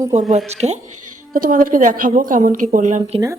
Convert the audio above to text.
করবো আজকে। তো তোমাদেরকে দেখাবো কেমন কি করলাম কিনা।